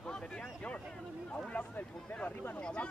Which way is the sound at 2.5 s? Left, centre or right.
Left.